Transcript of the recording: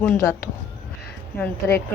जातो. नंतर एक.